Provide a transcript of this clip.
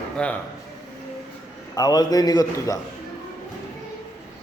हां, आवाज नाही निघत तुझा.